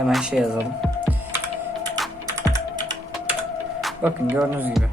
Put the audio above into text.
Hemen şey yazalım. Bakın, gördüğünüz gibi.